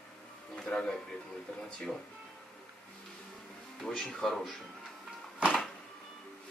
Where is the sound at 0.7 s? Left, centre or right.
Centre.